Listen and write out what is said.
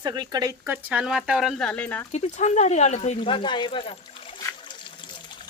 सगळीकडे इतकं छान वातावरण झालंय ना. किती छान झाडे आले बहिणी. बघा, हे बघा.